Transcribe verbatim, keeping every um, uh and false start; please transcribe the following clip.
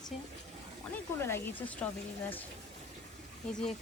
অনেকগুলো লাগিয়েছে স্ট্রবেরি গাছ। এই যে।